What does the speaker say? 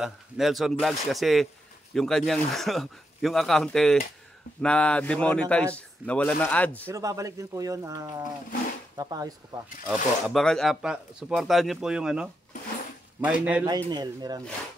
Nelson Vlogs kasi yung kanyang yung account eh na demonetize, nawala ng ads. Pero babalik din po yun, papaayos ko pa. Opo, abangan, suportahan niyo po yung ano, Mynel. Mynel Miranda.